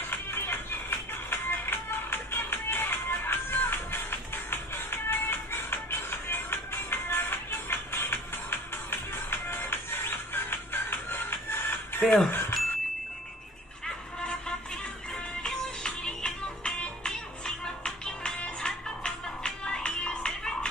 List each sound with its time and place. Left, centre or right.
0.1 s music: left
12.3 s bicycle bell: left
13.8 s music: centre